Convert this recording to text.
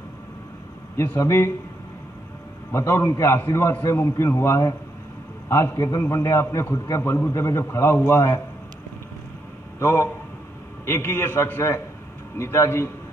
ये सभी बतौर उनके आशीर्वाद से मुमकिन हुआ है। आज केतन पंड्या अपने खुद के बलबूते पे जब खड़ा हुआ है तो एक ही ये शख्स है नीता जी।